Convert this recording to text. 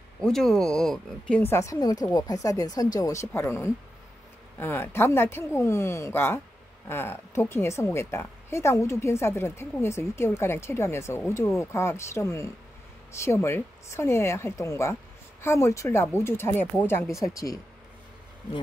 우주 비행사 3명을 태우고 발사된 선저우 18호는 다음날 텐궁과 도킹에 성공했다. 해당 우주 비행사들은 텐궁에서 6개월가량 체류하면서 우주과학 시험을 선회 활동과 화물 출납, 우주 잔해 보호장비 설치.